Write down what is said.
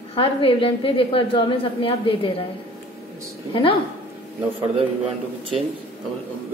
हर wavelength पे देखो absorbance अपने आप दे दे रहा है, है ना? Now further we want to change.